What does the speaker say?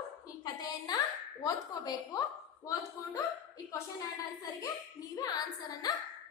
ಈ ಕಥೆಯನ್ನ ಓದ್ಕೋಬೇಕು. ಓದ್ಕೊಂಡು ಈ ಕ್ವಶನ್ ಅಂಡ್ ಆನ್ಸರ್ಗೆ ನೀವೇ ಆನ್ಸರ್ ಅನ್ನ.